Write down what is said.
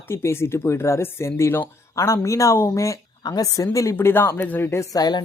பேசிட்டு போயிடுறாரு செந்திலும். ஆனா மீனாவுமே அங்க செந்தில் இப்படிதான் அப்படின்னு சொல்லிட்டு சைலண்ட்.